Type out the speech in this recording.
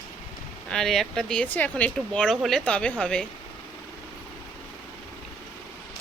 আর একটা দিয়েছে, এখন একটু বড় হলে তবে হবে।